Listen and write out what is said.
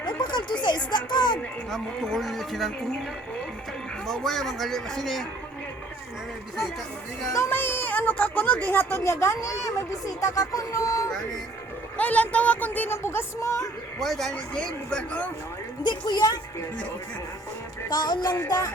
Nagbakal to sa isda kag. Amo to ko ni sinan ko. Baway man gali masini. Ay, bisita ko gina. To may ano ka kuno, ginhatod niya gani, may bisita ka kuno. Gani. Kay lantawa kundi ng bugas mo. Way gani di bugas oh. Hindi, kuya. Kaon lang da.